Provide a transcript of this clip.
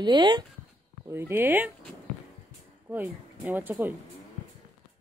রে কই রে কই মেয়ে বাচ্চা কই?